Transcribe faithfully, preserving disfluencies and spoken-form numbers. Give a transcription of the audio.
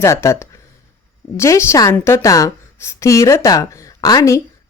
जातात, जे शांतता, स्थिरता आणि